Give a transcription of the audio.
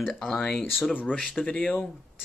And I sort of rushed the video.